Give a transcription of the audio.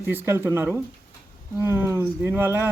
తీసుకెళ్తున్నారు. దీనివల్ల.